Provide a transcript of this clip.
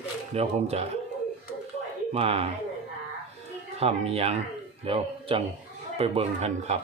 เดี๋ยวผมจะมาทำอิหยัง เดี๋ยวจั่งไปเบิ่งกันครับ